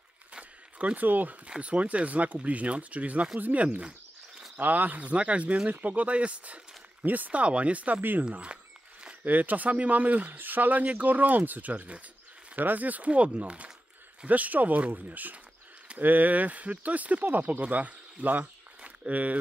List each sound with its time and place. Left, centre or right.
0.3 s a sound: right
1.6 s speech: right
7.1 s speech: right
8.0 s speech: right
8.3 s speech: right
9.2 s speech: right
10.3 s speech: right
18.9 s a sound: right